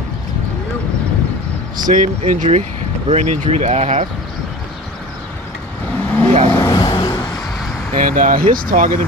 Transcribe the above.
Same injury, brain injury that I have. He has it. And his targeting